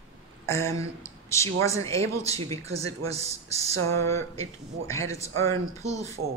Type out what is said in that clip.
She wasn't able to because it had its own pull force.